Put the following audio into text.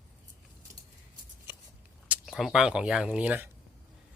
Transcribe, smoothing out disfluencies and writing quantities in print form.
ความกว้างของยางตรงนี้นะ